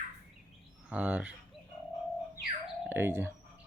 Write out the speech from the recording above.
আর এই যে।